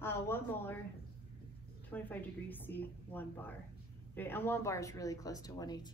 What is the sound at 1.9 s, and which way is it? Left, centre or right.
A woman's voice, centre.